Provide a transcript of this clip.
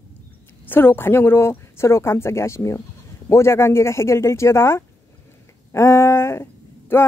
서로 관용으로 서로 감싸게 하시며 모자관계가 해결될지어다. 또한.